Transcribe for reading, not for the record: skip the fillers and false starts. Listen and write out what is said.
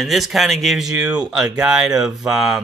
And this kind of gives you a guide of